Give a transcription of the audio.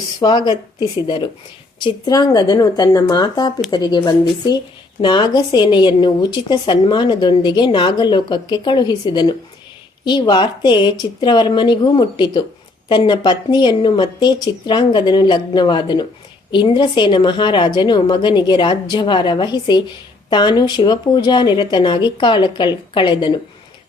ಸುಸ್ವಾಗತಿಸಿದರು. ಚಿತ್ರಾಂಗದನು ತನ್ನ ಮಾತಾಪಿತರಿಗೆ ವಂದಿಸಿ ನಾಗಸೇನೆಯನ್ನು ಉಚಿತ ಸನ್ಮಾನದೊಂದಿಗೆ ನಾಗಲೋಕಕ್ಕೆ ಕಳುಹಿಸಿದನು. ಈ ವಾರ್ತೆ ಚಿತ್ರವರ್ಮನಿಗೂ ಮುಟ್ಟಿತು. ತನ್ನ ಪತ್ನಿಯನ್ನು ಮತ್ತೆ ಚಿತ್ರಾಂಗದನು ಲಗ್ನವಾದನು. ಇಂದ್ರಸೇನ ಮಹಾರಾಜನು ಮಗನಿಗೆ ರಾಜ್ಯಭಾರ ವಹಿಸಿ ತಾನು ಶಿವಪೂಜಾ ನಿರತನಾಗಿ ಕಾಲ ಕಳೆದನು.